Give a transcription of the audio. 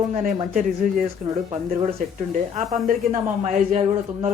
పోగానే మంచిగా రిసీవ్ చేసుకున్నాడు. పందిరి కూడా సెట్ ఉండే. ఆ పందిరి కింద మా మహేష్ గారు కూడా తొందర.